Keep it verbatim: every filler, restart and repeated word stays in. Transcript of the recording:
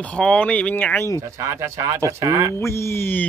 พอนี่เป็นไง ช้าช้าช้าช้า โอ้โห ช้า